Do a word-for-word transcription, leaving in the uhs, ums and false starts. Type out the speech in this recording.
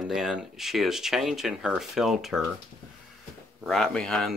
And then she is changing her filter right behind.